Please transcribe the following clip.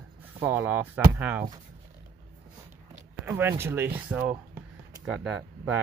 fall off somehow eventually. So got that back.